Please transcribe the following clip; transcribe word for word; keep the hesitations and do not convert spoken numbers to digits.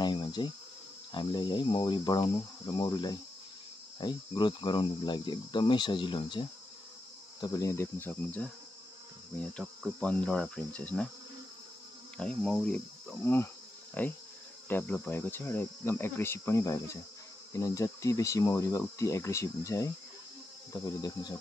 बनायौँ भने चाहिँ हामीलाई है मौरी बढाउनु र मौरीलाई है ग्रोथ गराउनुको लागि चाहिँ एकदमै सजिलो हुन्छ। तपाईँले यहाँ देख्न सक्नुहुन्छ, यहाँ टक्कै पन्ध्रवटा फ्रेम छ यसमा है। मौरी एकदम है डेभलप भएको छ र एकदम एग्रेसिभ पनि भएको छ, किनभने जति बेसी मौरी भयो उति एग्रेसिभ हुन्छ है। तपाईँले देख्न सक्नुहुन्छ।